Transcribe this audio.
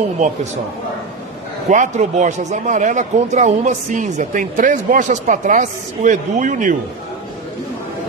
Uma, ó, pessoal. Quatro bochas amarelas contra uma cinza. Tem três bochas para trás, o Edu e o Nil.